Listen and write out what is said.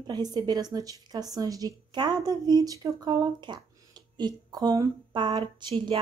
Para receber as notificações de cada vídeo que eu colocar. E compartilhar.